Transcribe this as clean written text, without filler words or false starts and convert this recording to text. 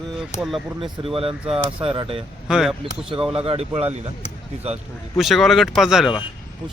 कोल्हापूर नेसरीवाल्यांचा सैराट आहे. जी आपली पुसेगावला गाडी पळाली ना, तीच आज ठेवली. पुसेगावला गटपास झालेला.